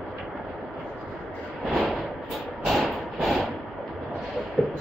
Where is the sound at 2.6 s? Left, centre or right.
Centre.